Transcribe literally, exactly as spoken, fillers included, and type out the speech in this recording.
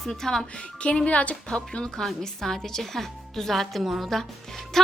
Tamam. Ken'in birazcık papyonu kaymış sadece. Heh, düzelttim onu da.